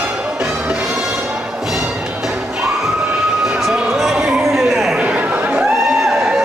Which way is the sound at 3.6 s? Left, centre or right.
Centre.